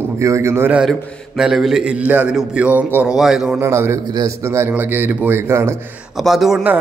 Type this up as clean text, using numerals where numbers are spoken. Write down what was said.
ഉപയോഗിക്കുന്നവരാരും നിലവിൽ ഇല്ല. അതിന് ഉപയോഗം കുറവായതുകൊണ്ടാണ് അവർ വിദേശത്തും കാര്യങ്ങളൊക്കെ ആയിട്ട് പോയേക്കാണ്. അപ്പോൾ അതുകൊണ്ടാണ്.